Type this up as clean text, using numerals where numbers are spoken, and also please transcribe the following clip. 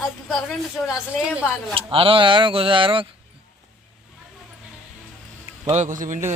అది రెండు చూడు, అసలేం బాగలా. అరవ అరవ కొంచెం అరవ బాబా, కొంచెం ఇంట్లో.